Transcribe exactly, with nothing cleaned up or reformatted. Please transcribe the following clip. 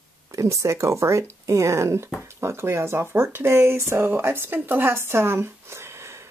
am sick over it, and luckily I was off work today, so I've spent the last um,